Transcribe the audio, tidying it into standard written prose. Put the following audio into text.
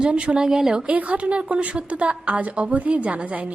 শোনা গেলেও এ ঘটনার কোনো সত্যতা আজ অবধি জানা যায়নি।